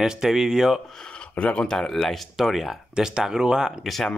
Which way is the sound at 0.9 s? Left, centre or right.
Centre.